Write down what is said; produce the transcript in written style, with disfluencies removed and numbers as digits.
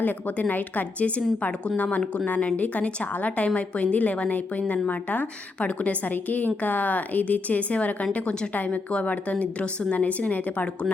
లేకపోతే night cut చేసి నేను పడుకుందాం అనుకున్నానండి. కానీ చాలా టైం అయిపోయింది, 11 అయిపోయిందనమాట పడుకునేసరికి. ఇంకా ఇది చేసే వరకు అంటే కొంచెం టైం ఎక్కువ పడుతుంది, నిద్ర వస్తుంది అనేసి నేనైతే పడుకున్నాను.